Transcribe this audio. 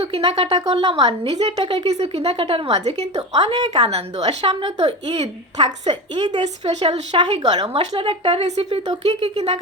কেনাকাটা করলাম, আর নিজের টাকায় কিছু কেনাকাটার মাঝে কিন্তু অনেক আনন্দ। আর সামনে তো ঈদ থাকছে, ঈদ স্পেশাল শাহি গরম মশলার একটা রেসিপি। তো কি কি।